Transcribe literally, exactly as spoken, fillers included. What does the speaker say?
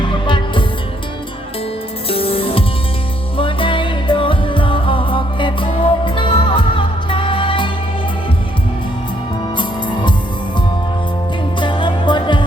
บัน บ่ได้โดนหลอกแค่ถูกนอกใจ ถึงจะบ่ได้